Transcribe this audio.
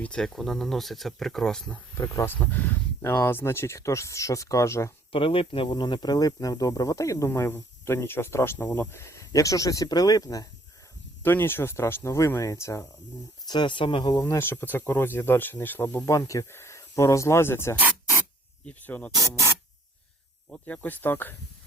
Дивіться, як вона наноситься прекрасно. Прекрасно. Значить, хто ж що скаже, прилипне, воно не прилипне добре. Та я думаю, то нічого страшного, воно. Якщо щось і прилипне, то нічого страшного, вимиється. Це саме головне, щоб оця корозія далі не йшла, бо банки порозлазяться. І все на тому. От якось так.